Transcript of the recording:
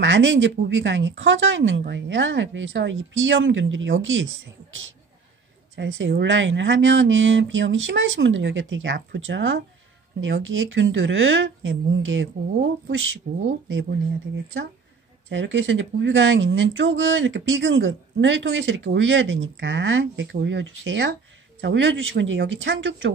안에 이제 부비강이 커져 있는 거예요. 그래서 이 비염균들이 여기에 있어요. 여기. 자, 그래서 이 라인을 하면은 비염이 심하신 분들은 여기가 되게 아프죠. 근데 여기에 균들을 뭉개고 부시고 내보내야 되겠죠. 자, 이렇게 해서 이제 부비강 있는 쪽은 이렇게 비근근을 통해서 이렇게 올려야 되니까 이렇게 올려주세요. 자, 올려주시고 이제 여기 찬죽 쪽.